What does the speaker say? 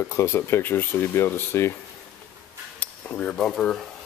Close-up pictures so you'll be able to see rear bumper.